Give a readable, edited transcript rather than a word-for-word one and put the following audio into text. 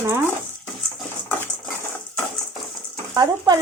பருப்பெல்லாம்.